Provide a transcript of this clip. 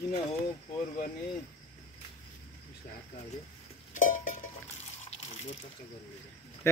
किन हो फोहोर गर्ने? उसको हात काट्यो। बहुत चक्का गर्नु।